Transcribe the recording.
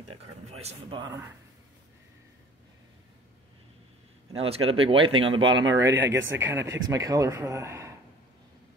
That carbon vise on the bottom. Now it's got a big white thing on the bottom already. I guess that kind of picks my color for the.